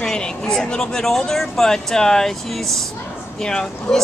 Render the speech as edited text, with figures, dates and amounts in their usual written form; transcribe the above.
Training. He's a little bit older, but he's, you know, he's